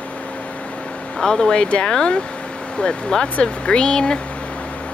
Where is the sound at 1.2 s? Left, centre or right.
Centre.